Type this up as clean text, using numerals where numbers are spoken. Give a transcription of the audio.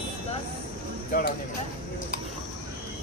चढाउने।